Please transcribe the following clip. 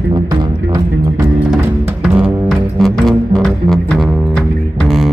(no speech)